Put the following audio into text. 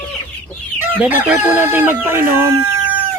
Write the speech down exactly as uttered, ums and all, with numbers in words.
Then after po natin magpainom,